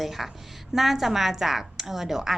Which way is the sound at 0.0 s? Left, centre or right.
Centre.